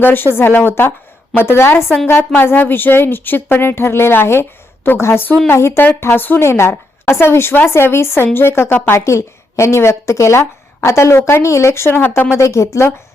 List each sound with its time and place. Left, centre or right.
0.0 s speech: left
12.4 s speech: left